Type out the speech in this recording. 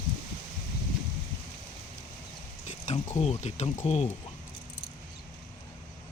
ติดทั้งคู่ติดทั้งคู่